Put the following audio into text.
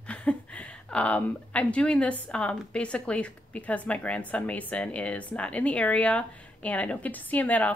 I'm doing this basically because my grandson Mason is not in the area and I don't get to see him that